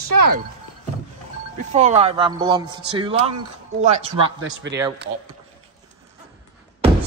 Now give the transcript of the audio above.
So, before I ramble on for too long, let's wrap this video up.